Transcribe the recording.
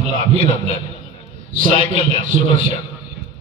अभिनंदन. सायकल द्या सुदर्शन.